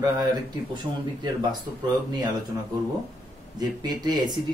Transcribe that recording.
আমরা আরেকটি প্রশমন বিক্রিয়ার বাস্তব প্রয়োগ নিয়ে আলোচনা করব, যে পেটে অ্যাসিডিটি।